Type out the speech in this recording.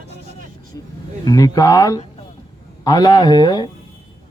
निकाल आला आहे.